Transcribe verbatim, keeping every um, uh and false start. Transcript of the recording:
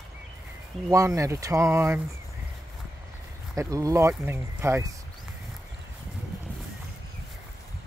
One at a time, at lightning pace.